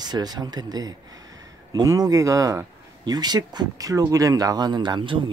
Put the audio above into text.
있을 상태인데 몸무게가 69kg 나가는 남성이.